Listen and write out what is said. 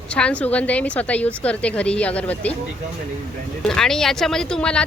छान सुगंध आहे. मी स्वतः यूज करते घरी ही अगरबत्ती. आणि याच्यामध्ये तुम्हाला